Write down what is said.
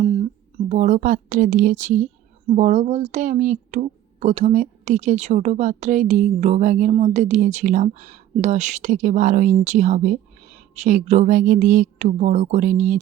বড় পাত্রে দিয়েছি। বড় বলতে আমি একটু প্রথমের দিকে ছোটো পাত্রেই দিই, গ্রো ব্যাগের মধ্যে দিয়েছিলাম, 10 থেকে 12 ইঞ্চি হবে। সেই গ্রো ব্যাগে দিয়ে একটু বড় করে নিয়েছি।